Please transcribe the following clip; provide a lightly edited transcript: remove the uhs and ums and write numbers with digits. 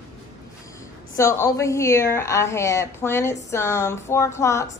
So over here, I had planted some 4 o'clocks.